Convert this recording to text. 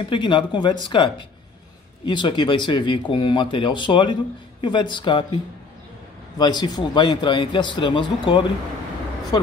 Impregnado com Vetscape. Isso aqui vai servir como um material sólido e o Vetscape vai entrar entre as tramas do cobre,